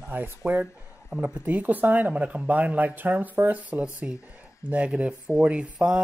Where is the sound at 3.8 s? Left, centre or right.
Centre.